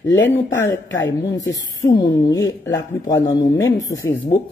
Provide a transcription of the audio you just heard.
Lè nou parèt kay moun, se sou moun nou ye, laplipa nan nou menm sou Facebook.